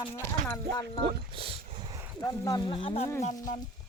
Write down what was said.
นนอนนอนนอนนอนนอนนอนนอนนอน